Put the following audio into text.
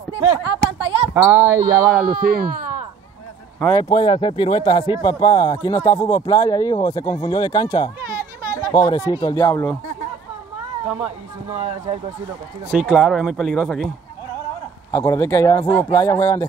A pantallar. Ay, ya va la Lucín. No se puede hacer piruetas así, papá. Aquí no está fútbol playa, hijo. Se confundió de cancha. Pobrecito el diablo. Cama, y si uno hace algo así, lo castigan. Sí, claro, es muy peligroso aquí. Acuérdate que allá en fútbol playa juegan de